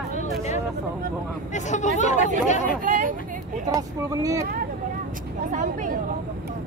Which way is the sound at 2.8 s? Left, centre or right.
Right.